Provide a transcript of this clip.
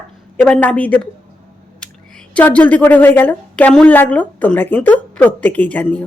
এবার নামিয়ে দেবো। চটজলদি করে হয়ে গেল। কেমন লাগলো তোমরা কিন্তু প্রত্যেকেই জানিও।